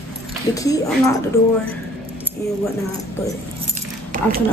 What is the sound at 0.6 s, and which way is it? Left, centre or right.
Speech, centre.